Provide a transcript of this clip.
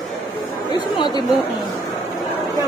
Ayusin mo ate buhok mo.